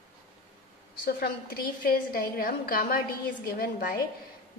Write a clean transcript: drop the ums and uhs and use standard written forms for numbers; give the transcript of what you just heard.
So from three phase diagram, gamma D is given by